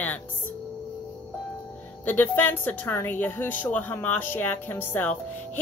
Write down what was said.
The defense attorney, Yahushua HaMashiach himself,